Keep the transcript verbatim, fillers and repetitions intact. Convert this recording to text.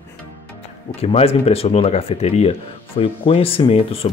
O que mais me impressionou na cafeteria foi o conhecimento sobre